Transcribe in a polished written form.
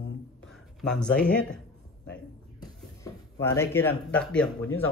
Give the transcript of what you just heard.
màng giấy hết. Đấy. Và đây kia là đặc điểm của những dòng.